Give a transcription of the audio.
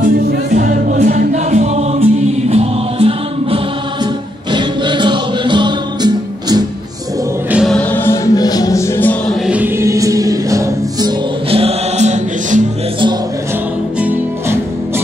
سربلندم و می‌مانم من. انقلاب من، سوگند عاشقان ایران، سوگند شوره‌زارمان.